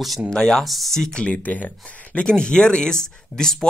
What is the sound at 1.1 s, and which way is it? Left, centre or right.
Speech, centre.